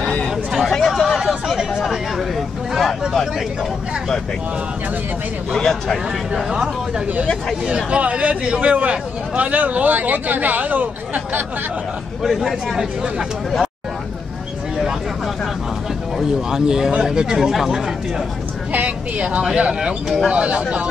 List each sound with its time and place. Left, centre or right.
0.6 s chatter: centre
1.8 s speech: centre
5.6 s speech: centre
6.3 s speech: centre
7.6 s speech: right
12.2 s speech: centre
16.2 s speech: centre
18.7 s speech: right